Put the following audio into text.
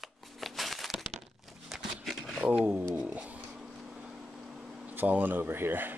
Oh, falling over here.